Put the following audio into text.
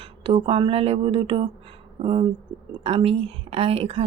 তো কমলা লেবু দুটো আমি এখানে।